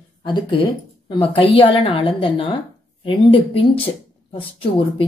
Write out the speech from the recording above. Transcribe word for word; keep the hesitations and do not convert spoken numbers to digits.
அதுக்கு நம்ம கையால் நான் அளந்தேன்னா ரெண்டு பிஞ்ச், ஃபஸ்ட்டு ஒரு பிஞ்ச்.